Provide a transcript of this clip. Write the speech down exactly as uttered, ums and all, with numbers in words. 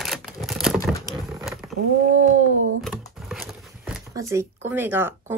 おー。まずいっこめが、今